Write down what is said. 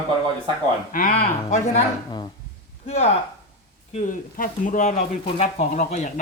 ก่อน ก็จะซักก่อน เพราะฉะนั้น เพื่อ คือถ้าสมมุติว่าเราเป็นคนรับของเราก็อยาก